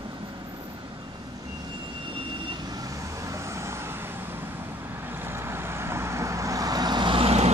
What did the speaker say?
(no speech)